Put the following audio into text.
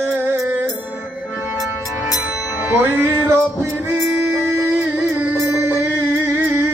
কইর পিরি।